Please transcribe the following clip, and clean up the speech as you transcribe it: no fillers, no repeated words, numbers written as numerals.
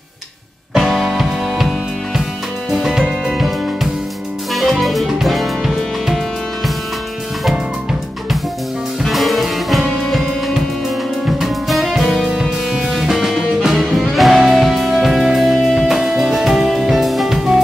(no speech)